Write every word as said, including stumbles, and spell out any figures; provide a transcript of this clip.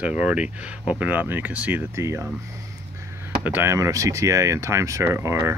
I've already opened it up, and you can see that the um, the diameter of C T A and TimeSert are